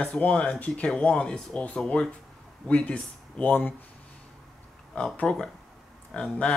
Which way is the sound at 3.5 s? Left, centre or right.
Left.